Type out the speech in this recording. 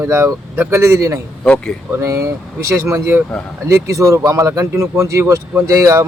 दखल दिली नाही. आणि विशेष म्हणजे लेखी स्वरूप आम्हाला कंटिन्यू कोणतीही गोष्ट कोणत्याही.